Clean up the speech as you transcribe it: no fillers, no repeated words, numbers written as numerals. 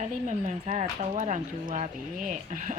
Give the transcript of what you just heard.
အဲ့ဒီမမှန်စားတာတော့ဝက်တောင်ကျိုးသွားပြီ။